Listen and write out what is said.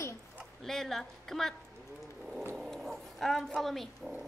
Layla, come on. Follow me.